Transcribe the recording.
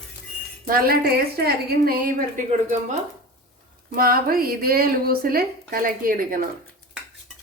നല്ല ടേസ്റ്റ് ആയിരിക്കും നെയ്യ് പുരട്ടി കൊടുക്കുമ്പോൾ. മാവ് ഇതേ ലൂസിൽ കലക്കിയെടുക്കണം.